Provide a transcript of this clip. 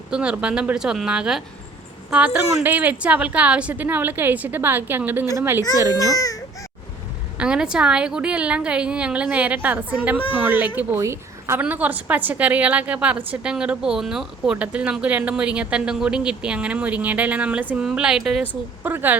നിർബന്ധം പിടിച്ച് ഒന്നാകെ പാത്രം കൊണ്ടുപോയി വെച്ച് അവൾക്ക് ആവശ്യത്തിന് അവൾ കഴിച്ചിട്ട് ബാക്കി അങ്ങോട്ടും ഇങ്ങോട്ടും വലിച്ചെറിഞ്ഞു. അങ്ങനെ ചായ കുടിയെല്ലാം കഴിഞ്ഞ് ഞങ്ങൾ നേരെ ടെറസിന്റെ മുകളിലേക്ക് പോയി. അവിടുന്ന് കുറച്ച് പച്ചക്കറികളൊക്കെ പറിച്ചിട്ട് അങ്ങോട്ട് പോന്നു. കൂട്ടത്തിൽ നമുക്ക് രണ്ട് മുരിങ്ങത്തണ്ടും കൂടിയും കിട്ടി. അങ്ങനെ മുരിങ്ങയുടെ എല്ലാം നമ്മൾ സിമ്പിളായിട്ടൊരു സൂപ്പർ.